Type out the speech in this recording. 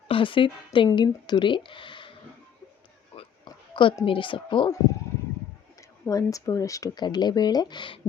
ಹಸಿ ತೆಂಗಿನ ತುರಿ, ಕೊತ್ತಂಬರಿ ಸೊಪ್ಪು, 1 ಸ್ಪೂನಷ್ಟು ಕಡಲೆಬೇಳೆ.